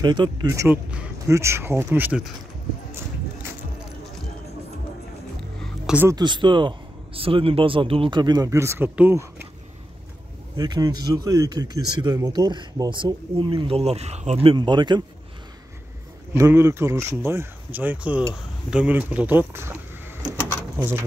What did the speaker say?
Айтат, 3,60 дейт. Кызыл түстө, средний база, дубль кабина, бир скаттуу, 2000 жылкы, 2.2 CDI мотор, баасы 10 000 доллар, обмен бар экен. Дөңгөлөктөр ушундай, жайкы дөңгөлөктөрдө турат. Азыр.